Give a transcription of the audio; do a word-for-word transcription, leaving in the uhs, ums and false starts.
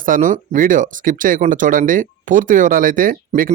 Video skip చేయకుండా చూడండి. పూర్తి వివరాలు అయితే మీకు.